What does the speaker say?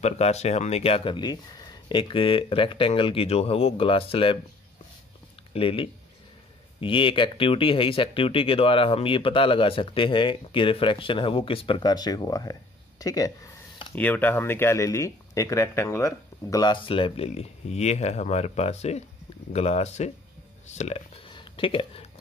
प्रकार से हमने क्या कर ली, एक रेक्टेंगल की जो है वो ग्लास स्लैब ले ली। ये एक एक्टिविटी है, इस एक्टिविटी के द्वारा हम ये पता लगा सकते हैं कि रिफ्रैक्शन है वो किस प्रकार से हुआ है। ठीक है, ये बेटा हमने क्या ले ली, एक rectangular glass slab ले ली। ये है हमारे पास ग्लास स्लैब। ठीक है।